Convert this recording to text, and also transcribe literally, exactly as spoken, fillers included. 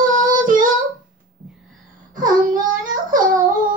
You. I'm gonna hold.